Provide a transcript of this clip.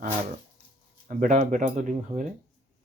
আর বেটা বেটা তো ডিম খাবে রে।